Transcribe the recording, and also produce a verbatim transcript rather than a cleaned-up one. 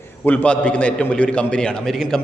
ഉൽപ്പാദിപ്പിക്കുന്ന ഏറ്റവും വലിയൊരു കമ്പനിയാണ് അമേരിക്കൻ.